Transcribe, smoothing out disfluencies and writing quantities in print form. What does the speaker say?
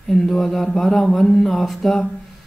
In 2012, one of the